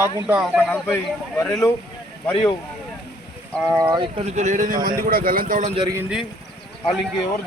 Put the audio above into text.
కాకుండా ఒక 40 బర్రెలు మరియు ఇక్కడ నుంచి 7-8 మంది కూడా గల్లంతవడం జరిగింది. వాళ్ళు ఇంకెవరు.